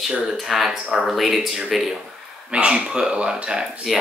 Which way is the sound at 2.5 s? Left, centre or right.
Right.